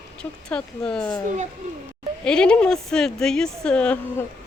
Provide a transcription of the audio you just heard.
Çok tatlı. Elini mi ısırdı Yusuf?